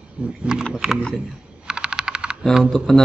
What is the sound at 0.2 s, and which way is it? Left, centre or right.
Speech, centre.